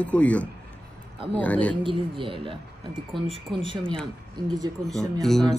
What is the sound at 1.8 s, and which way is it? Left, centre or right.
Speech, right.